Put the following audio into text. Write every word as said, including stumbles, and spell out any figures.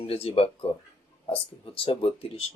ইংরেজি বাক্য। আজকে হচ্ছে বত্রিশ।